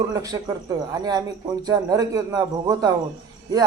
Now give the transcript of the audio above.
दुर्लक्ष करतं आणि आम्ही कोणत्या नरक यातना भोगत आहोत हे.